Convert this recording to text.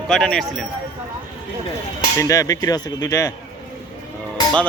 কয়টা নিয়ে এসেছিলেন? তিনটা। বিক্রি হচ্ছে দুইটা। বাজার।